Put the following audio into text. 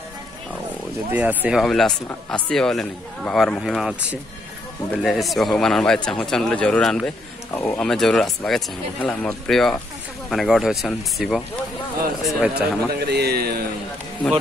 ଆଉ ଯଦି ଆସି ହେବା ବେଲେ ଆସ୍ମା, ଆସି ହେବା ବେଲେ ନାଇଁ, ବାବାର ମହିମା ଅଛି ବେଲେ ଶିବ ଭଗବାନ ଆନବାକେ ଚାହୁଁଛନ୍ ବେଲେ ଜରୁର ଆନବେ। ଆଉ ଆମେ ଜରୁର ଆସବାକେ ଚାହିଁମୁ, ହେଲା। ମୋର୍ ପ୍ରିୟ ମାନେ ଗଡ୍ ହଉଛନ୍ ଶିବ, ଆସବାକେ ଚାହେମା।